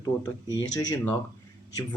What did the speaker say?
Проституток і інших жінок, щоб.